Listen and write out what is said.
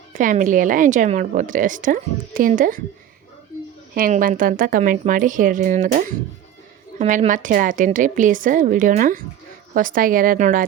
Family ಎಲ್ಲ enjoy ಮಾಡ್ಬೋದು ರೀ. ಅಷ್ಟು ತಿಂದು ಹೆಂಗೆ ಬಂತಂತ ಕಮೆಂಟ್ ಮಾಡಿ ಹೇಳ್ರಿ ನನಗೆ. ಆಮೇಲೆ ಮತ್ತೆ ಹೇಳತ್ತೀನಿ ರೀ, ಪ್ಲೀಸ್ ವಿಡಿಯೋನ ಹೊಸ್ದಾಗಿ ಯಾರ್ಯಾರು ನೋಡ.